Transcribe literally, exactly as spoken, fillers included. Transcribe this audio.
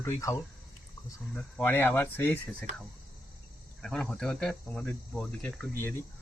দুটোই খাবো, খুব সুন্দর। পরে আবার সেই শেষে খাবো। এখন হতে হতে তোমাদের বৌদিকে একটু দিয়ে দিই।